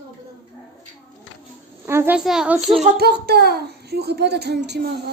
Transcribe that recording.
Arkadaşlar otur. Şu kapak da tanıtayım.